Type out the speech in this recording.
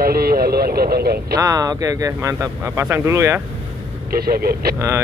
Tali haluan ke Tongkang. Ah, oke, mantap. Pasang dulu ya. Oke, siap ya. Nah,